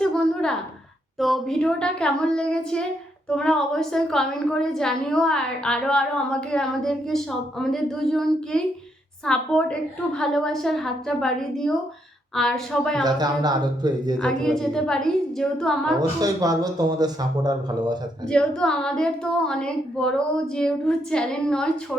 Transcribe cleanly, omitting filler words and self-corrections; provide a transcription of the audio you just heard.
বন্ধুরা, তো ভিডিওটা কেমন লেগেছে তোমরা অবশ্যই কমেন্ট করে জানিও। আর আরও আরও আমাদেরকে সব, আমাদের দুজনকেই সাপোর্ট, একটু ভালোবাসার হাতটা বাড়িয়ে দিও। আর সবাই যাতে আমরা আরো একটু এগিয়ে যেতে পারি, যেহেতু আমার অবশ্যই পারবো তোমাদের সাপোর্ট আর ভালোবাসা থাকলে। যেহেতু আমাদের তো অনেক বড় যেহেতু চ্যানেল নয়, ছোট।